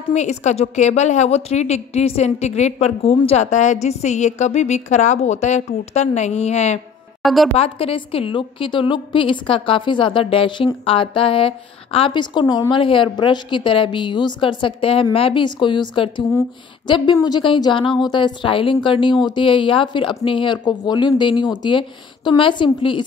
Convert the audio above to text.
में इसका जो केबल है वो 3 डिग्री सेंटीग्रेड पर घूम जाता है, जिससे ये कभी भी ख़राब होता या टूटता नहीं है। अगर बात करें इसके लुक की तो लुक भी इसका काफ़ी ज़्यादा डैशिंग आता है। आप इसको normal hair brush की तरह भी यूज़ कर सकते हैं। मैं भी इसको यूज़ करती हूँ जब भी मुझे कहीं जाना होता है, स्टाइलिंग करनी होती है या फिर अपने हेयर को वॉल्यूम देनी होती है, तो मैं सिंपली।